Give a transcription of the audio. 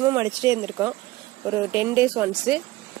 அடிச்சுட்டே இருந்திருக்கோம் ஒரு 10 டேஸ் ஒன்ஸு.